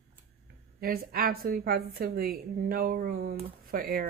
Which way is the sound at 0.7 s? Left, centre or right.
Right.